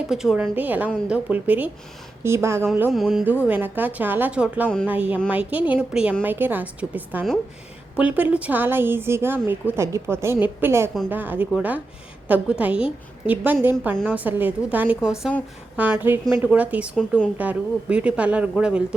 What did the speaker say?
ఇప్పుడు చూడండి ఎలా ఉందో పులిపిరి. ఈ భాగంలో ముందు వెనక చాలా చోట్ల ఉన్నాయి ఈ అమ్మాయికి. నేను ఇప్పుడు ఈ అమ్మాయికి రాసి చూపిస్తాను. పులిపిర్లు చాలా ఈజీగా మీకు తగ్గిపోతాయి, నొప్పి లేకుండా అది కూడా తగ్గుతాయి. ఇబ్బంది ఏం పడనవసరం లేదు. దానికోసం ట్రీట్మెంట్ కూడా తీసుకుంటూ ఉంటారు, బ్యూటీ పార్లర్ కూడా వెళ్తూ.